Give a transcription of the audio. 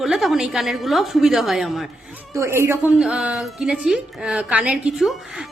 করলে তখন এই কানেরগুলো সুবিধা হয় আমার। তো এই রকম কিনেছি কানের কিছু।